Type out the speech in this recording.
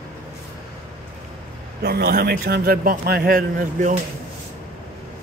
Don't know how many times I bumped my head in this building.